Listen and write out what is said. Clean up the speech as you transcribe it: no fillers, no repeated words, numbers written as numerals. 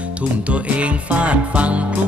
ทุ่มตัวเองฟาดฟังคลุก